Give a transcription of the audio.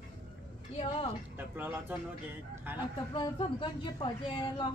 Tập lo cho nó để thái lắm. Tập lo cho con chưa bỏ chè lo.